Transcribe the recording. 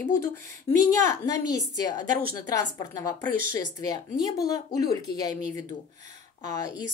Буду. Меня на месте дорожно-транспортного происшествия не было, у Лёльки я имею в виду. И,